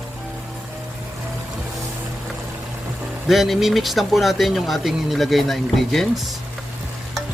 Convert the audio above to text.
Then, imimix lang po natin yung ating inilagay na ingredients.